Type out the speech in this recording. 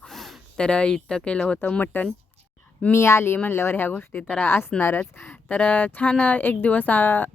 तर इथं केलं होतं मटण. मी आली म्हणल्यावर ह्या गोष्टी तर असणारच. तर छान एक दिवस.